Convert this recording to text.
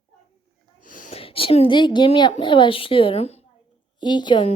Şimdi gemi yapmaya başlıyorum. İlk önce.